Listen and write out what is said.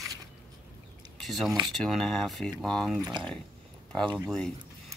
She's almost 2.5 feet long by probably